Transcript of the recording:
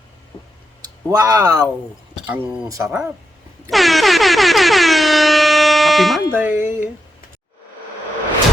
Wow! Ang sarap. Happy Monday!